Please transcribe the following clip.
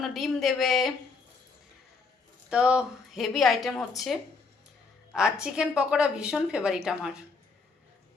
ডিম দেবে। তো হেভি আইটেম হচ্ছে। আর চিকেন পকোড়া ভীষণ ফেভারিট আমার।